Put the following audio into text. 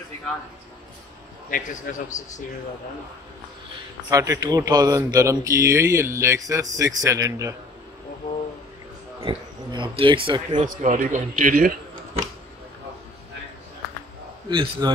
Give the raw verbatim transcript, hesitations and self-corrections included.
Lexus का सब six seater आता है ना। Thirty two thousand दरम की है ये Lexus six cylinder. आप देख सकते हैं इस गाड़ी का इंटीरियर। इस गाड़ी।